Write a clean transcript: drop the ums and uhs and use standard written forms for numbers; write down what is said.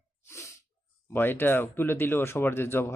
বা এটা তুলে দিলেও সবার যে জব।